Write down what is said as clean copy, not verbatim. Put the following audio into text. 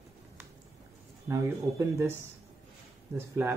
Now you open this flap.